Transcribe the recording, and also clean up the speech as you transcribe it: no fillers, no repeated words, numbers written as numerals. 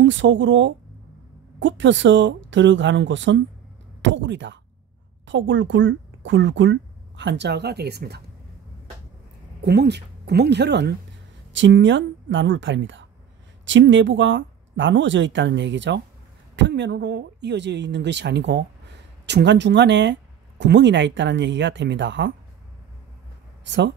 속으로 굽혀서 들어가는 곳은 토굴이다. 토굴, 굴, 굴, 굴 한자가 되겠습니다. 구멍혈은 집면 나눌판입니다. 집 내부가 나누어져 있다는 얘기죠. 평면으로 이어져 있는 것이 아니고 중간중간에 구멍이 나 있다는 얘기가 됩니다. 그래서